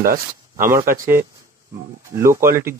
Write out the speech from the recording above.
Dust. আমার কাছে লো কোয়ালিটির।